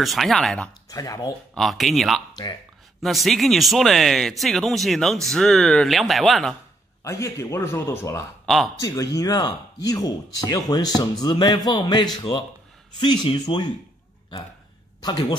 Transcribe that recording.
传下来的传家宝啊，给你了。对。那谁跟你说的这个东西能值200万呢？俺爷给我的时候都说了啊，这个银元啊，以后结婚生子、买房买车，随心所欲。哎，他给我。